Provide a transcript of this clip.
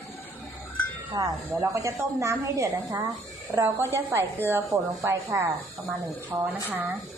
ค่ะ เดี๋ยวเราก็จะต้มน้ำให้เดือดนะคะ เราก็จะใส่เกลือป่นลงไปค่ะ ประมาณ1ช้อนนะคะ